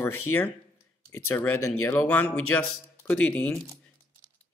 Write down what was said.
Over here, it's a red and yellow one. We just put it in.